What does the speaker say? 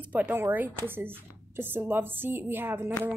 But don't worry, this is just a love seat. We have another one.